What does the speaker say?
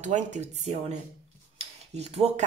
Tua intuizione, il tuo